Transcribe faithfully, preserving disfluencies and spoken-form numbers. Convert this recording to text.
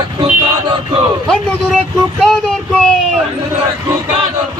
കണ്ണു തുറക്കൂ, കാതോർക്കൂ.